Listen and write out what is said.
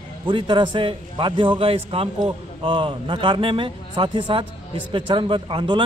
पूरी तरह से बाध्य होगा इस काम को नकारने में, साथ ही साथ इस पे चरणबद्ध आंदोलन।